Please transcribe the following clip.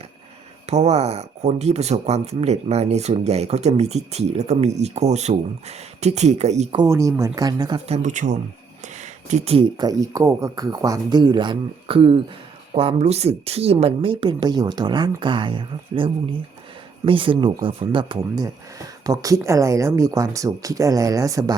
เพราะว่าคนที่ประสบความสำเร็จมาในส่วนใหญ่เขาจะมีทิฐิแล้วก็มีอีโก้สูง ทิฐิกับอีโก้นี่เหมือนกันนะครับท่านผู้ชม ทิฐิกับอีโก้ก็คือความดื้อรั้น คือความรู้สึกที่มันไม่เป็นประโยชน์ต่อร่างกายอะครับ เรื่องพวกนี้ ไม่สนุกอะผมแบบผมเนี่ย พอคิดอะไรแล้วมีความสุขคิดอะไรแล้วสบาย